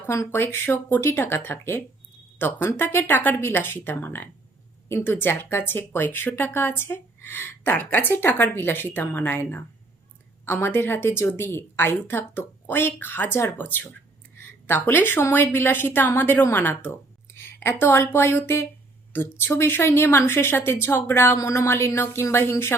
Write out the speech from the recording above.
যখন কয়েকশো কোটি টাকা থাকে তখন তাকে টাকার বিলাসিতা মানায়, কিন্তু যার কাছে কয়েকশো টাকা আছে তার কাছে টাকার বিলাসিতা মানায় না। আমাদের হাতে যদি আয়ু থাকতো কয়েক হাজার বছর, তাহলে সময়ের বিলাসিতা আমাদেরও মানাতো। এত অল্প আয়ুতে তুচ্ছ বিষয় নিয়ে মানুষের সাথে ঝগড়া, মনোমালিন্য কিংবা হিংসা।